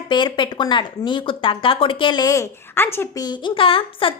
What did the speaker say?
పేరు పెట్టుకున్నాడు, నీకు తగ్గ కొడుకేలే అని చెప్పి ఇంకా.